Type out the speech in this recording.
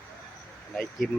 อันไหนกิน